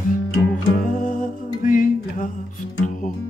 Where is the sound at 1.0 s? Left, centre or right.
Left.